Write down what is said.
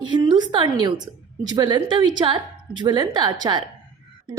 Hindustan news, ज्वलंत विचार, ज्वलंत आचार.